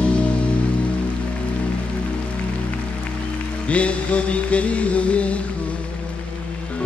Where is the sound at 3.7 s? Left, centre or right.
Left.